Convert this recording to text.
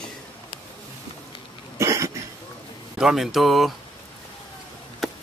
Baminto.